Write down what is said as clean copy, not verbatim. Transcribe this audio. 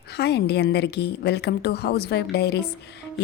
Hi అండి అందరికీ, welcome to house wife diaries.